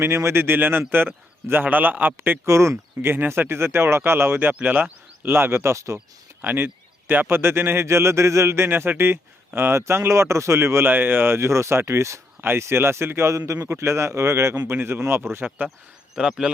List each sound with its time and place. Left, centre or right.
0.0 s a man's voice: right
2.5 s speech: right
5.7 s speech: right
6.4 s speech: right
14.7 s a man's voice: right
15.4 s speech: right
16.1 s speech: centre